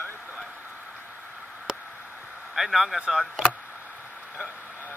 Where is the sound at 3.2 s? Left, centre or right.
Centre.